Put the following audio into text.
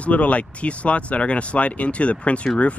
Little like T-slots that are gonna slide into the Prinsu roof.